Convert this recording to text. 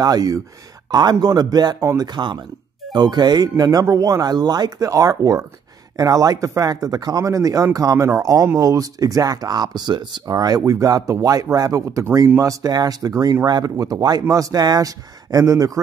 Value. I'm going to bet on the common. Okay. Now, number one, I like the artwork. And I like the fact that the common and the uncommon are almost exact opposites. All right. We've got the white rabbit with the green mustache, the green rabbit with the white mustache, and then the